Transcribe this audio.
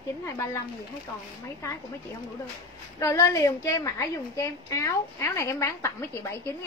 9 hay 35 gì, hay còn mấy cái của mấy chị không đủ đơn. Rồi lên liền cho em mã dùng cho em áo. Áo này em bán tặng mấy chị 79.